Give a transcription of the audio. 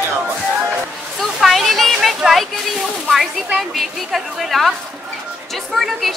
So finally मैं try कर रही हूँ मार्जीपैन बेकरी का रुगलाख। Just for location.